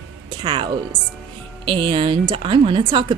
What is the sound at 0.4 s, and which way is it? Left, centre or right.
A woman's voice, centre.